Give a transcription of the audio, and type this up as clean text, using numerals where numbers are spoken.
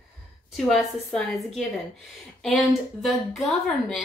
To us a son is given, and the government.